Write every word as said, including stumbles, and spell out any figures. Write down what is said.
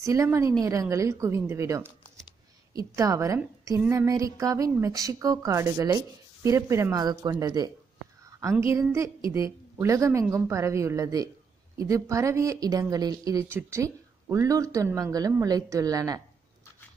சில மணி நேரங்களில் குவிந்துவிடும். இத்தாவரம் தென் அமெரிக்காவின் மெக்சிகோ காடுகளை பிறப்பிடமாகக் கொண்டது. அங்கிருந்து இது உலகமெங்கும் பரவியுள்ளது. இது பரவிய இடங்களில் இதைச் சுற்றி உள்ளூர் தொன்மங்களும் முளைத்துள்ளன.